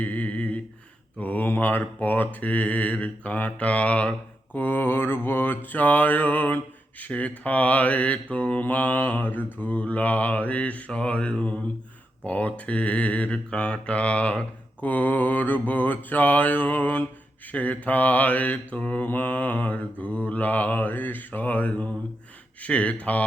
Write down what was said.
তোমার পথের কাঁটা করব চয়ন, সেথায় তোমার ধুলায় শয়ন। পথের কাঁটা করব চয়ন, সেথায় তোমার ধুলায় শয়ন, সেথায়।